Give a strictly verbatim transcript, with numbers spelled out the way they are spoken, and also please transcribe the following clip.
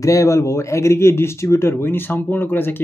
Gravel भयो, aggregate distributor भयो, यिनी सम्पूर्ण कुरा चाहिँ के।